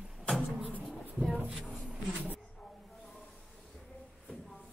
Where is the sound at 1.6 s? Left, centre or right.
Centre.